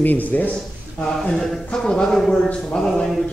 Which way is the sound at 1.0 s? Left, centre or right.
Centre.